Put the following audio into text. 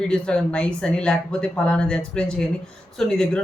వీడియోస్లో నైస్ అని, లేకపోతే పలానాది ఎక్స్ప్లెయిన్ చేయని. సో నీ దగ్గర.